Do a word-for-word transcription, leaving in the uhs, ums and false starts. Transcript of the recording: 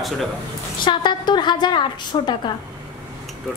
আটশো টাকা। সাতাত্তর হাজার আটশো টাকা।